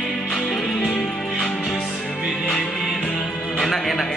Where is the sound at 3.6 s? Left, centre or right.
Centre.